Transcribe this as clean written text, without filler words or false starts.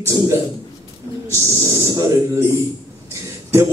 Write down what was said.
To them. Suddenly, there